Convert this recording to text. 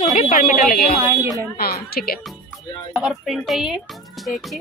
रुपये पर मीटर लगेगा। आएंगे। हाँ ठीक है। और प्रिंट है ये देखिए।